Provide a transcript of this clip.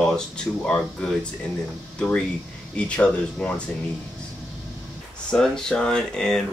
Two, our goods, and then three, each other's wants and needs. Sunshine and